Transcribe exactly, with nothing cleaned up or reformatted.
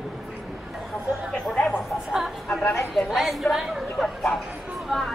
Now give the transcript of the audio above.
Nosotros que podemos hacer a través de nuestra libertad.